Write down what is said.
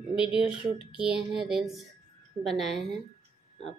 Video shoot किए हैं, reels बनाए हैं। आप।